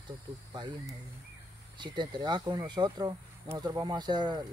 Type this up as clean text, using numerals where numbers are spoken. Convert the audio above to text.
Tu país, me dijo. Si te entregas con nosotros, nosotros vamos a hacer.